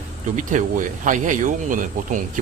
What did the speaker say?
요 밑에 요거에 하이햇 요런 거는 보통.